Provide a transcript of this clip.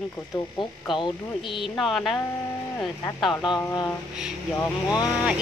Kuv tus qub kauv hnub ib noj na, tab tom los yuav muab.